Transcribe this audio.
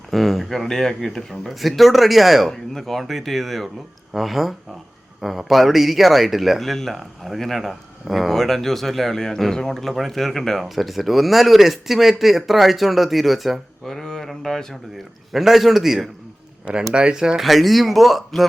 ഒക്കെ റെഡിയാക്കി ഇട്ടിട്ടുണ്ട്. സിറ്റ് ഔട്ട് റെഡിയായോ? ഇന്ന് കോൺക്രീറ്റ് ചെയ്തേ ഉള്ളൂ. ആഹാ. അപ്പൊ അവിടെ ഇരിക്കാറായിട്ടില്ല. ഇല്ലില്ല, അതെങ്ങനെയാടാ, നീ പോയിട്ട് 5 ദിവസമല്ലേ കളി, 5 ദിവസം കൊണ്ടുള്ള പണി തീർക്കണ്ടേ നമുക്ക്? Set set. എന്നാലും ഒരു എസ്റ്റിമേറ്റ് എത്ര ആഴ്ച കൊണ്ടോ തീരും വെച്ചാ? ഒരു 2 ആഴ്ച കൊണ്ട് തീരും. 2 ആഴ്ച കൊണ്ട് തീരും. 2 ആഴ്ച കഴിയുമ്പോ.